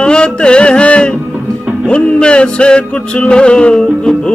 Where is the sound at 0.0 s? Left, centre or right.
Centre.